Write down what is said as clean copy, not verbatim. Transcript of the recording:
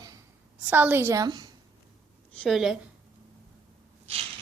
Sallayacağım. Şöyle.